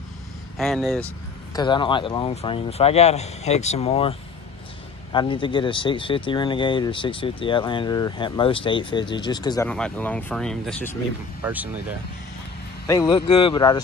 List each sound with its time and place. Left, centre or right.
0.6 s speech: centre
1.5 s speech: centre
12.8 s speech: centre